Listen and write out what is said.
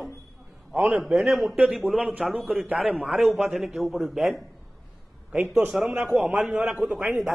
અને બેને મોટેથી બોલવાનું ચાલુ કર્યું ત્યારે મારે ઊભા થઈને કહેવું પડ્યું, બેન, કંઈક તો શરમ રાખો, અમારી ન રાખો તો કાંઈ નહીં.